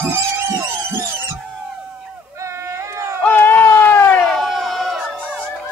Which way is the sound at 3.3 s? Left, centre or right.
Left.